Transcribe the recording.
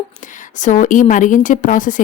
So ఈ మరిగించే process.